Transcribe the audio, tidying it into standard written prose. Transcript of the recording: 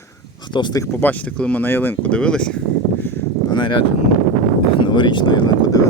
Хто встиг побачити, коли ми на ялинку дивились, на наряджену новорічну ялинку дивились.